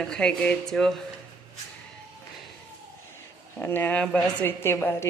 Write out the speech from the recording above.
ખાઈ ગઈ જો. અને આ બાજુ તે બારી.